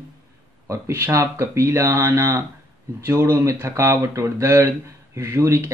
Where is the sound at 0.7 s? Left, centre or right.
Right.